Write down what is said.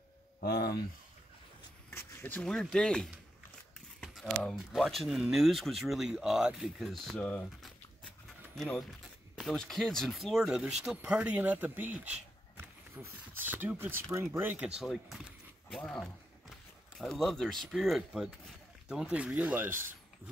It's a weird day. Watching the news was really odd because, you know, those kids in Florida, they're still partying at the beach for stupid spring break. It's like, wow, I love their spirit, but don't they realize